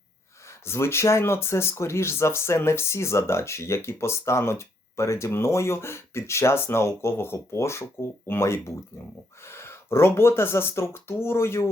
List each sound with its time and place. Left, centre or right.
0.6 s speech: left